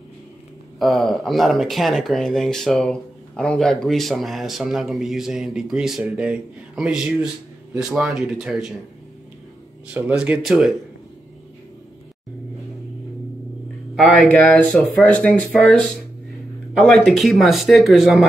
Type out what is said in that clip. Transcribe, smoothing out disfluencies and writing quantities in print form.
I'm not a mechanic or anything, so I don't got grease on my hands, so I'm not going to be using any degreaser today. I'm going to use this laundry detergent. So let's get to it. Alright guys, so first things first, I like to keep my stickers on my